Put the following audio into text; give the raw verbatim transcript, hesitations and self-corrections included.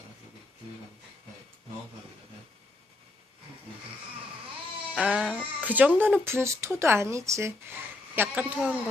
저기 교회 가기 전에 병원 가기 전에 아, 그 정도는 분수토도 아니지. 약간 토한 거.